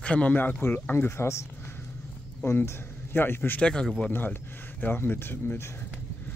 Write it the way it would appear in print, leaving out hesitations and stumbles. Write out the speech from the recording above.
Keinmal mehr Alkohol angefasst. Und ja, ich bin stärker geworden halt. Ja, mit.